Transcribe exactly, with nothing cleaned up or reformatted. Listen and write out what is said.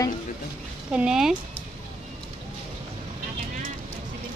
Kani?